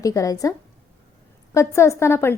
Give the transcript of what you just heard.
करायचं. कच्चं असताना पलटी.